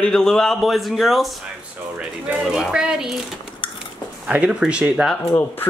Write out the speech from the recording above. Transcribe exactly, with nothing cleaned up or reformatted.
Ready to luau, boys and girls? I'm so ready to Ready, luau. Ready. I can appreciate that. A little